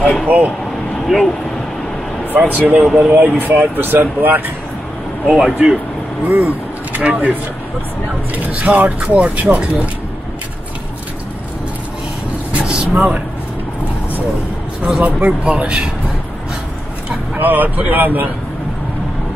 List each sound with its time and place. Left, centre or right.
1.0 s speech: centre
2.3 s speech: right
2.9 s speech: centre
3.2 s speech: right
5.2 s speech: centre
6.2 s vehicle: right
7.0 s speech: right
8.5 s speech: right
12.5 s vehicle: centre
15.0 s speech: right
17.4 s speech: right